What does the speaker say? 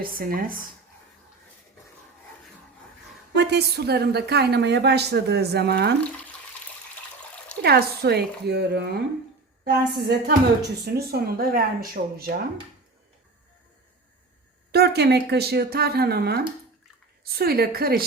Domates sularında kaynamaya başladığı zaman biraz su ekliyorum. Ben size tam ölçüsünü sonunda vermiş olacağım. 4 yemek kaşığı tarhanamı suyla karıştırıyorum.